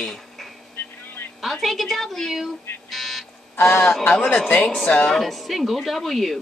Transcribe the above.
I'll take a W. I wouldn't think so. Not a single W.